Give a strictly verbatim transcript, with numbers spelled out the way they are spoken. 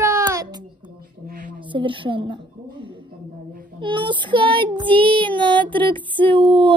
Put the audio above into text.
Совершенно. Ну, сходи на аттракцион.